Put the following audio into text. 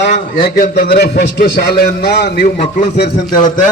ಯಾಕೆ ಅಂತಂದ್ರೆ ಫಸ್ಟ್ ಶಾಲೆಯನ್ನ ನೀವು ಮಕ್ಕಳನ್ನ ಸೇರಿಸಿ ಅಂತ ಹೇಳುತ್ತೆ.